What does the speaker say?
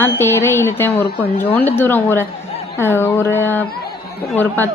தேரே இழுத்தேன். ஒரு கொஞ்சோண்டு தூரம், ஒரு ஒரு ஒரு 10.